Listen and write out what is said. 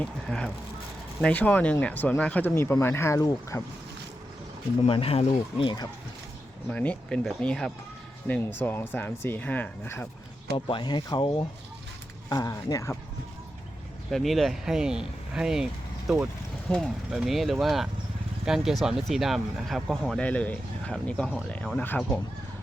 นะครับ ในช่อหนึ่งเนี่ยส่วนมากเขาจะมีประมาณ 5 ลูกครับ มีประมาณ 5 ลูกนี่ครับ ประมาณนี้เป็นแบบนี้ครับ 1 2 3 4 5 นะครับ ก็ปล่อยให้เขา เนี่ยครับ แบบนี้เลยให้ตูดหุ้มแบบนี้หรือว่าการเกสรเป็นสีดำนะครับ ก็ห่อได้เลยนะครับ นี่ก็ห่อแล้วนะครับผม